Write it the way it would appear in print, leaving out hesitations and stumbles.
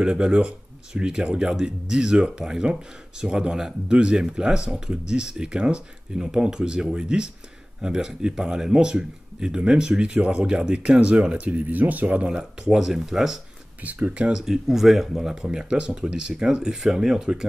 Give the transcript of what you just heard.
La valeur, celui qui a regardé 10 heures par exemple, sera dans la deuxième classe entre 10 et 15 et non pas entre 0 et 10. Et parallèlement, et de même, celui qui aura regardé 15 heures la télévision sera dans la troisième classe, puisque 15 est ouvert dans la première classe entre 10 et 15 et fermé entre 15.